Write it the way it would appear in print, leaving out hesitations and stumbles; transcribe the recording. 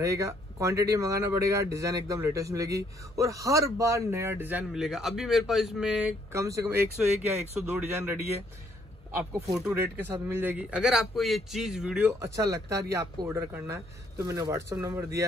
रहेगा। क्वांटिटी मंगाना पड़ेगा, डिजाइन एकदम लेटेस्ट मिलेगी और हर बार नया डिजाइन मिलेगा। अभी मेरे पास इसमें कम से कम 101 या 102 डिजाइन रेडी है, आपको फोटो रेट के साथ मिल जाएगी। अगर आपको ये चीज वीडियो अच्छा लगता है या आपको ऑर्डर करना है तो मैंने व्हाट्सएप नंबर दिया।